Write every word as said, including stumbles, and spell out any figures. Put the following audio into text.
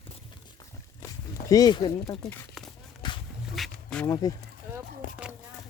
พี่ขึ้นมาตั้งพี่ เอามาพี่ เออพูดตรงยาว